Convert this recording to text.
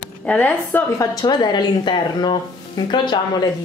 E adesso vi faccio vedere l'interno. Incrociamo le dita.